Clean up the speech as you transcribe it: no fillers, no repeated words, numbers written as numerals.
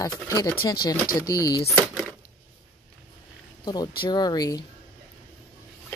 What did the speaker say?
I've paid attention to these little jewelry.